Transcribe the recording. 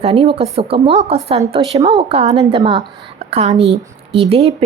కానీ ఒక సుఖమో, ఒక సంతోషమో, ఒక ఆనందమా? కానీ ఇదే.